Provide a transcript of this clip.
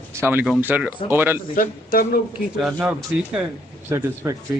अस्सलाम sir, overall sir turnout की? Turnout ठीक है, सेटिस्फैक्ट्री।